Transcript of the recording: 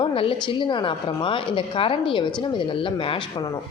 நல்லா சில்லுனான அப்புறமா இந்த கரண்டியை வச்சு நம்ம இதை நல்லா மேஷ் பண்ணணும்.